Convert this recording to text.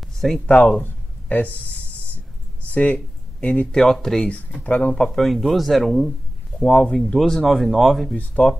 Centauro CNTO3, entrada no papel em 12,01, com alvo em 12,99, o stop